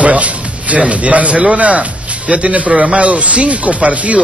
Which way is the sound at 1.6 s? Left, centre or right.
Right.